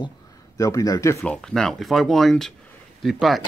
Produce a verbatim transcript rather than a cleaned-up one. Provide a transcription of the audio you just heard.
there'll be no diff lock. Now, if I wind the back